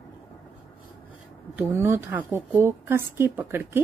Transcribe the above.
दोनों धागों को कस के पकड़ के।